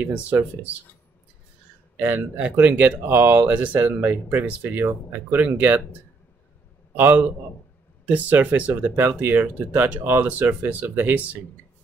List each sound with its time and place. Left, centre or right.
0.0 s speech: right
2.0 s speech: right
7.0 s speech: right